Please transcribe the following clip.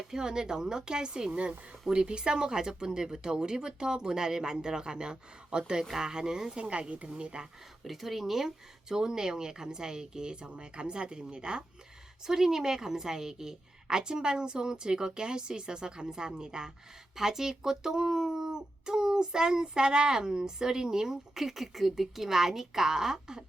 표현을 넉넉히 할 수 있는 우리 빅사모 가족분들부터 우리부터 문화를 만들어가면 어떨까 하는 생각이 듭니다. 우리 토리님 좋은 내용의 감사일기 정말 감사드립니다. 소리님의 감사일기. 아침 방송 즐겁게 할 수 있어서 감사합니다. 바지 입고 똥 싼 사람 소리님 크크크 느낌 아니까.